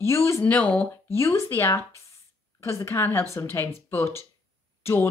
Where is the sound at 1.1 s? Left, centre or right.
Left.